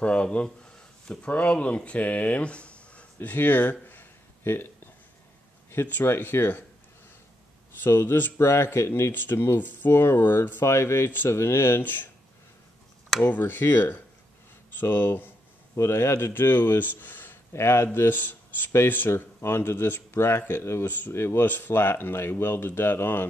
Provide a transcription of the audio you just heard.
Problem. The problem came here, it hits right here. So this bracket needs to move forward 5/8 of an inch over here. So what I had to do is add this spacer onto this bracket. It was flat and I welded that on.